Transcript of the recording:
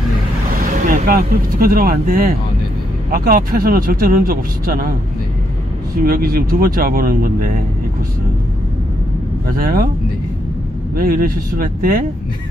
네. 그러니까 그렇게 두 칸 들어가면 안 돼. 아, 네네. 아까 앞에서는 절대 그런 적 없었잖아. 네. 지금 여기 지금 두 번째 와보는 건데, 이 코스. 맞아요? 네. 왜 이런 실수를 했대?